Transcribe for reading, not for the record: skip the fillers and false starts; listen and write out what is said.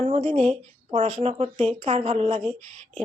জন্মদিনে পড়াশোনা করতে কার ভালো লাগে?